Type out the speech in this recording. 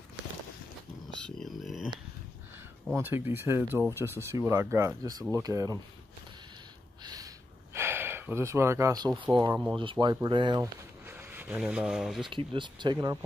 Let's see in there. I want to take these heads off just to see what I got, just to look at them. But this is what I got so far. I'm going to just wipe her down and then just keep this taking her apart.